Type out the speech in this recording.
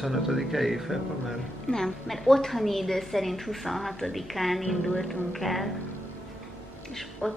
25-e éjfélkor már? Nem, mert otthoni idő szerint 26-án indultunk el. És ott